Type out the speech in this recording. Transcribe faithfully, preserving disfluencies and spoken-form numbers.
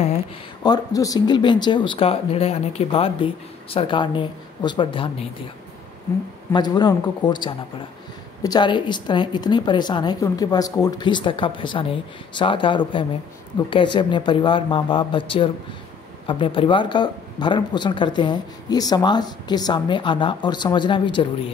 हैं और जो सिंगल बेंच है उसका निर्णय आने के बाद भी सरकार ने उस पर ध्यान नहीं दिया, मजबूरन उनको कोर्ट जाना पड़ा। बेचारे इस तरह इतने परेशान हैं कि उनके पास कोर्ट फीस तक का पैसा नहीं। सात हज़ार रुपये में वो कैसे अपने परिवार, माँ बाप, बच्चे और अपने परिवार का भरण पोषण करते हैं, ये समाज के सामने आना और समझना भी ज़रूरी है।